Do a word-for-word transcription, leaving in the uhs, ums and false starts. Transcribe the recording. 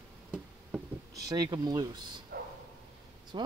Shake them loose. So